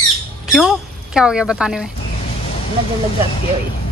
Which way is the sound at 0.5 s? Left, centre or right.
Centre.